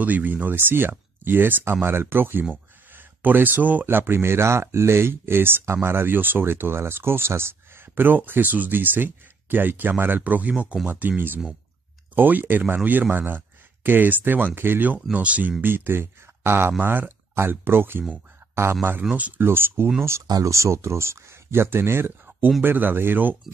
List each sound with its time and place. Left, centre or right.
0.0 s speech: right
2.5 s a sound: right
3.8 s speech: right
15.1 s speech: right
15.6 s speech: right
18.5 s a sound: right
18.8 s speech: right
19.4 s speech: right
20.3 s speech: right